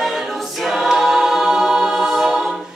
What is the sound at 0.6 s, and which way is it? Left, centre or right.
Choir, centre.